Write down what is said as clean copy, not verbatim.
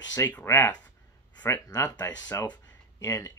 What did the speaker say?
Sake wrath, fret not thyself in.